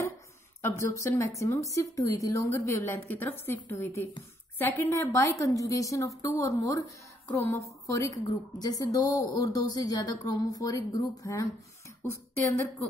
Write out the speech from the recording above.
Absorption maximum shift हुई थी, longer wavelength की तरफ शिफ्ट हुई थी। सेकंड है by conjugation of two or more chromophoric group. जैसे दो और दो से ज्यादा क्रोमोफोरिक ग्रुप हैं, उसके अंदर।